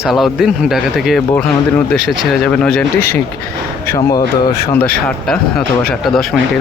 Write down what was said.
সালাউদ্দিন ঢাকা থেকে বোরহানউদ্দিনের উদ্দেশ্যে ছেড়ে যাবে নৌযানটি সম্ভবত সন্ধ্যা 7টা অথবা 7টা 10 মিনিটের।